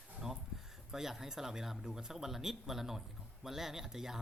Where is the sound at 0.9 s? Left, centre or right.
Centre.